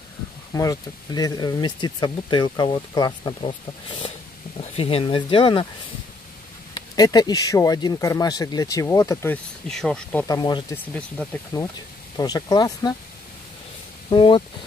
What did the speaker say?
Может вместиться бутылка, вот классно просто. Офигенно сделано. Это еще один кармашек для чего-то, то есть еще что-то можете себе сюда тыкнуть. Тоже классно. Вот.